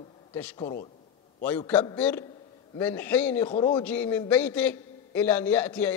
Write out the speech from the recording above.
تشكرون. ويكبر من حين خروجه من بيته إلى أن يأتي.